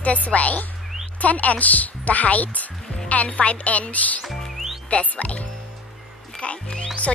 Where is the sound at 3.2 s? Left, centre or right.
Left.